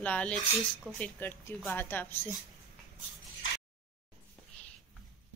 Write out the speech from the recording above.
ला लेती हूँ इसको, फिर करती हूँ बात आपसे।